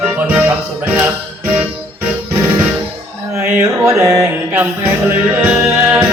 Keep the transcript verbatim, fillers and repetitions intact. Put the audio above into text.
ทุกคนมีความสุขนะครับ ในรั้วแดงกำแพงเหลือง